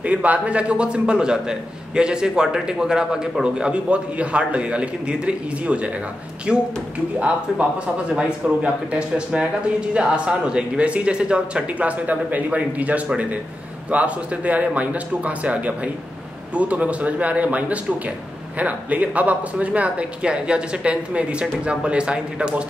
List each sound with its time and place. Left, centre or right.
0.0 s a man's voice: right